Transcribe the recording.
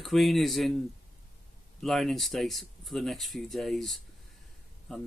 The Queen is lying in state for the next few days, and